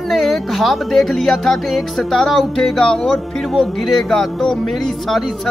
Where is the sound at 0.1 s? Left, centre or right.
Centre.